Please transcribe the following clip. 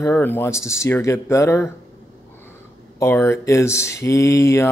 her and wants to see her get better? Or is he